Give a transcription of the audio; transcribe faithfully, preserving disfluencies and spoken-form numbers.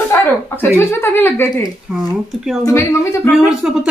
बता रहे हो, अब सचमुच बताने लग गए थे। हाँ तो क्या हुआ? तो मेरी मम्मी तो व्यूअर्स को पता।